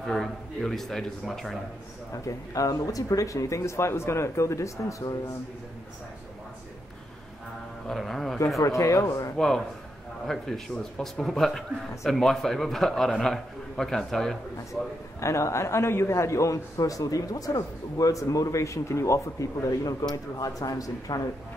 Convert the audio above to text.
Very early stages of my training. Okay. What's your prediction? You think this fight was going to go the distance, or I don't know. Going for a KO, or? Well, hopefully as short as possible, but in my favour. But I don't know. I can't tell you. I see. And I know you've had your own personal demons. What sort of words and motivation can you offer people that are going through hard times and trying to